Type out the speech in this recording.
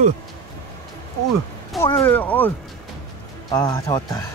아, 잡았다.